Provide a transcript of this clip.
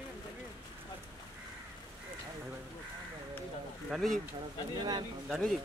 Janhvi ji, Janhvi ji.